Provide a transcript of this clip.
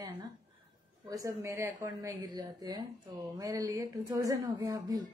है ना, वो सब मेरे अकाउंट में गिर जाते हैं। तो मेरे लिए 2000 हो गया बिल।